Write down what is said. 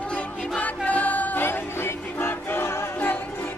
Kalikimaka.